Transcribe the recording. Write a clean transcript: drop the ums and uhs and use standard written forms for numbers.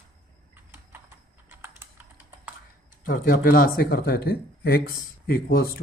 तर ते आपल्याला असे करता येते, x equals to.